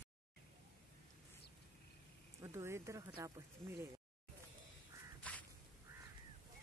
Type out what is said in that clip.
और दो दरख्त आपस च मिले।